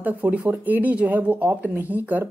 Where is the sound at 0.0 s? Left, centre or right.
Right.